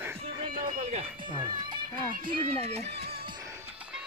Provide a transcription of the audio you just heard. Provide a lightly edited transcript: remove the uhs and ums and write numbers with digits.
Surya Vinayak.